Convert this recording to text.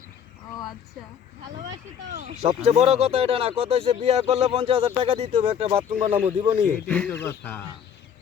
ও আচ্ছা। ভালোবাসি তো। সবচেয়ে বড় কথা এটা না, কথা হচ্ছে বিয়া করলে 50,000 টাকা দিতে হবে, একটা বাথরুম বানাবো, দিব নি? এটাই তো কথা।